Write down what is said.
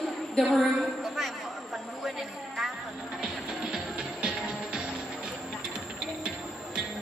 The room. Có phải phần đuôi này đa phần.